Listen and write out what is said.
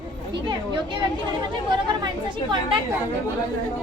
ठीक आहे. योग्य व्यक्तीकडे म्हणजे बरोबर माणसाशी कॉन्टॅक्ट करून देतील.